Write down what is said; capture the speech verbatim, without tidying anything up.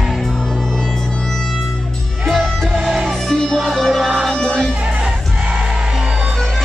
Que te sigo adorando y